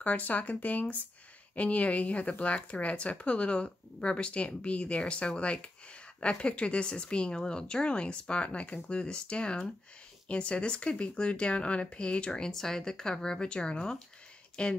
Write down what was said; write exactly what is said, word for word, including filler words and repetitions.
cardstock and things. And you know, you have the black thread. So I put a little rubber stamp bee there. So like I picture this as being a little journaling spot, and I can glue this down. And so this could be glued down on a page or inside the cover of a journal. And